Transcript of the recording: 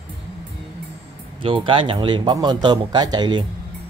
Vô cái nhận liền, bấm enter một cái chạy liền.